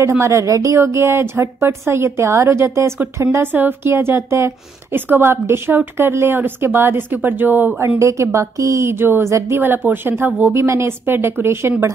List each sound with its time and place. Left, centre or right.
0.2 s a woman's voice: right
8.0 s a woman's voice: right